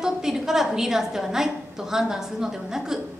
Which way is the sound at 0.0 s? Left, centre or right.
Centre.